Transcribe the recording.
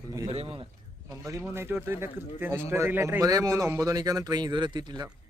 9:03 9 3 കൊടുത്തു. 9:03, 9 മണിക്കാണ് ട്രെയിൻ, ഇതുവരെ എത്തിയിട്ടില്ല.